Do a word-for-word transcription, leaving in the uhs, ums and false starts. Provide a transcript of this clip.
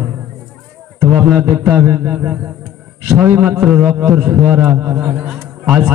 তবে আপনারা দেখতে পাবেন সবই মাত্র রক্তর ফোয়ারা। আজ।